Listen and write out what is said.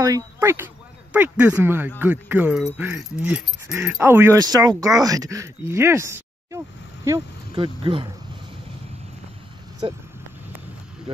Break. Break this, my good girl. Yes. Oh, you're so good. Yes. Heel, heel. Good girl. Sit.